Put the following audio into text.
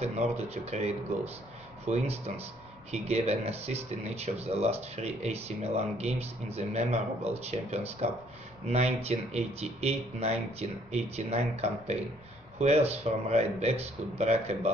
In order to create goals. For instance, he gave an assist in each of the last three AC Milan games in the memorable Champions Cup 1988-1989 campaign. Who else from right backs could brag about?